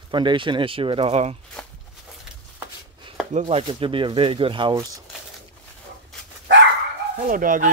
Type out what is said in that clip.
Foundation issue at all. Look like it could be a very good house. Hello, doggy.